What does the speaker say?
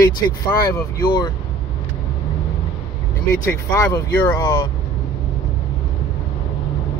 Take five of your.